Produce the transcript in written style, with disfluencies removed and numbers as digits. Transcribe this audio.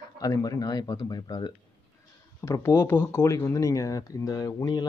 அதே மாதிரி நாயை பார்த்தும் பயப்படாது. அப்புறம் போக போக கோழிக்கு வந்து நீங்கள் இந்த உனியெல்லாம்.